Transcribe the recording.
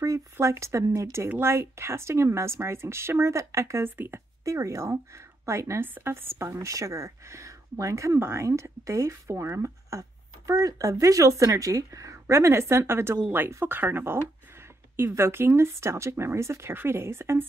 Reflect the midday light, casting a mesmerizing shimmer that echoes the ethereal lightness of spun sugar. When combined, they form a visual synergy reminiscent of a delightful carnival, evoking nostalgic memories of carefree days and